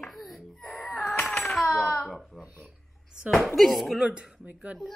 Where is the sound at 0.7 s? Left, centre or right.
Left.